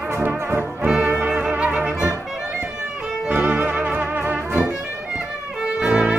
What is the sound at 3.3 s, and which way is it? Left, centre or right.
Brass instrument, right.